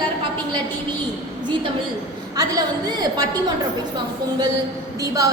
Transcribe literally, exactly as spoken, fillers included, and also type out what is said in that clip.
எல்லாரும் பார்ப்பீங்களா டிவி, ஜீ தமிழ்? அதில் வந்து பட்டிமன்றம் பேசுவாங்க, பொங்கல், தீபாவளி.